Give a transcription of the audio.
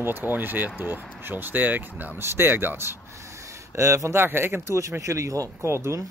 Wordt georganiseerd door John Sterk namens Sterk Darts. Vandaag ga ik een toertje met jullie kort doen.